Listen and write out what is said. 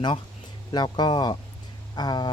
เนาะแล้วก็